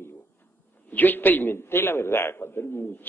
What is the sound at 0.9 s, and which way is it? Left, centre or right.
A man's voice, left.